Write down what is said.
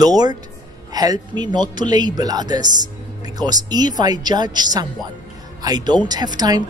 Lord, help me not to label others, because if I judge someone, I don't have time.